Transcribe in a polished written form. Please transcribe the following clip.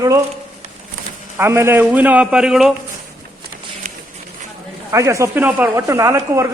ಆಮೇಲೆ ಹೂವಿನ ವ್ಯಾಪಾರಿಗಳು, ಹಾಗೆ ಸೊಪ್ಪಿನ ವ್ಯಾಪಾರ, ಒಟ್ಟು 4 ವರ್ಗ.